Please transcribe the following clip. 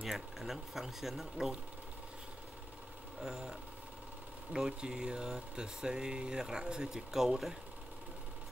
ញាតិអាហ្នឹង function ហ្នឹងដូចជាទៅសេលក្ខណៈសេជាកូដណា។